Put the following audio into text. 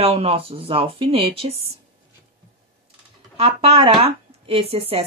Os nossos alfinetes, aparar esse excesso.